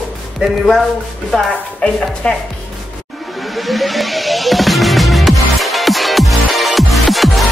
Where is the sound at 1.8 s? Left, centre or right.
Left.